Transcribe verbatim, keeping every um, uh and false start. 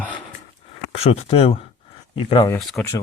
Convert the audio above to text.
Przód, tył i prawie wskoczyło.